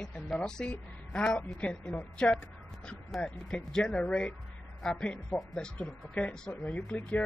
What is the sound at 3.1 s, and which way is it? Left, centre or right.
Speech, centre.